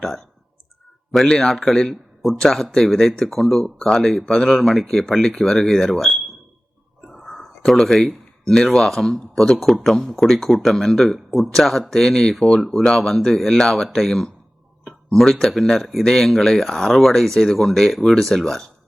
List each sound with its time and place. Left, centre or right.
0.0 s speech: centre
1.1 s speech: centre